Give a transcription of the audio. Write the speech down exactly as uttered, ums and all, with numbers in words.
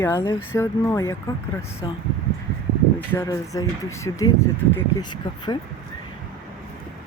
Але все одно, яка краса. Ось зараз зайду сюди, це тут якесь кафе.